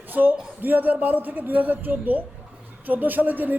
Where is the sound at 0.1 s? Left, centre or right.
Right.